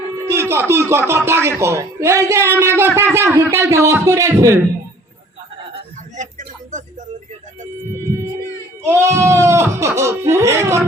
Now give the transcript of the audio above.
তুই ক, তুই ক, তোর ডাকে ক। এই যে আমাকে চাচা হুজুর কালকে ওয়াজ করে আছে। ও, এই।